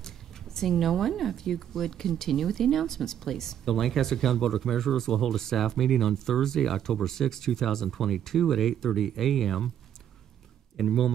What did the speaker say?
Seeing no one, if you would continue with the announcements, please. The Lancaster County Board of Commissioners will hold a staff meeting on Thursday, October 6, 2022 at 8:30 a.m. in room